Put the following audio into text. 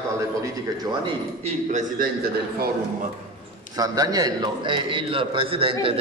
Alle politiche giovanili, il presidente del Forum Sant'Agnello e il presidente